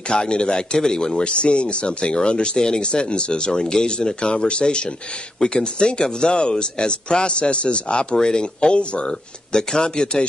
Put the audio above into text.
Cognitive activity when we're seeing something or understanding sentences or engaged in a conversation. We can think of those as processes operating over the computational